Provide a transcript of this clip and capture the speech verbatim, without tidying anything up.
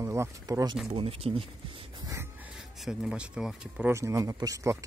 Але лавки порожні, бо вони в тіні. Сьогодні, бачите, лавки порожні, нам напишуть лавки.